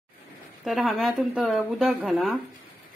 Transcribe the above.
तर हांवें हातूंत उदक घालां.